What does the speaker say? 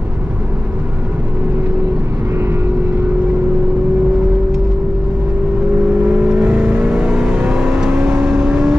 (no speech)